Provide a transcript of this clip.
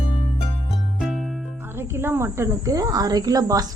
அரை கிலோ மட்டனுக்கு அரை கிலோ.